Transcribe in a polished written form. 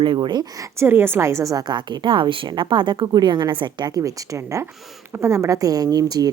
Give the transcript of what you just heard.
കൂടി ചെറിയ സ്ലൈസസ് ഒക്കെ ആക്കിയിട്ട് ആവശ്യമുണ്ട്. അപ്പോൾ അതൊക്കെ കൂടി അങ്ങനെ സെറ്റാക്കി വെച്ചിട്ടുണ്ട്. അപ്പോൾ നമ്മുടെ തേങ്ങയും